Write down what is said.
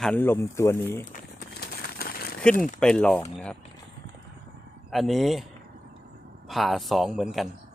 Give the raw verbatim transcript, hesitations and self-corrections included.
หันลมตัวนี้ ขึ้นไปลองนะครับ อันนี้ ผ่าสองเหมือนกัน